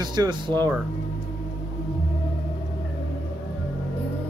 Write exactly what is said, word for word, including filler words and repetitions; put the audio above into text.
Just do it slower.